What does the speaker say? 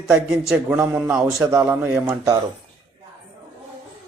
తగ్గించే గుణం ఉన్న ఔషధాలను ఏమంటారు?